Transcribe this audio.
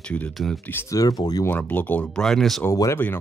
To the do not disturb, or you want to block all the brightness or whatever,